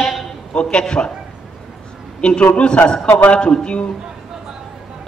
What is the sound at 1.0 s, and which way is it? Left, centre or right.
Speech, left.